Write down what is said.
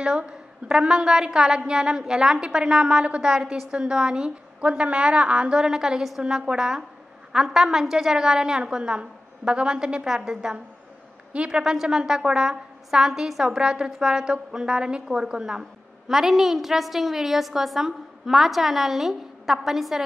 బ్రహ్మంగారి కాలజ్ఞానం ఎలాంటి పరిణామాలకు దారితీస్తుందో అని కొంతమేర ఆందోళన కలిగిస్తున్నా కూడా అంతా మంచిగా జరగాలని అనుకుందాం, భగవంతుడిని ప్రార్థిద్దాం. ఈ ప్రపంచమంతా కూడా శాంతి సౌభ్రాతృత్వాలతో ఉండాలని కోరుకుందాం. మరిన్ని ఇంట్రెస్టింగ్ వీడియోస్ కోసం మా ఛానల్ని తప్పనిసరిగా.